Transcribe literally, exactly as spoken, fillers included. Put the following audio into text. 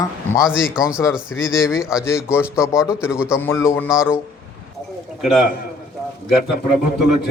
మాజీ కౌన్సిలర్ శ్రీదేవి అజయ్ ఘోష్తో పాటు తెలుగు తమ్ముళ్లు ఉన్నారు. ఇక్కడ గత ప్రభుత్వంలో.